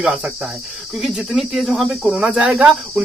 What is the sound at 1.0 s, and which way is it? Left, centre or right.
Cricket, centre.